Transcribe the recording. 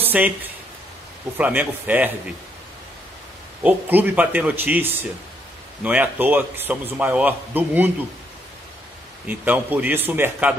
Sempre, o Flamengo ferve. O clube para ter notícia. Não é à toa que somos o maior do mundo. Então, por isso, o mercado